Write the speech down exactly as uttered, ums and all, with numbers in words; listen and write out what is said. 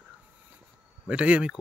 এটাই আমি।